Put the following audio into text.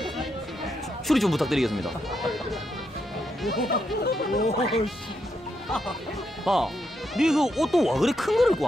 추리 좀 부탁드리겠습니다. 아, 니 그 옷도 와 그래 큰 거를 입고.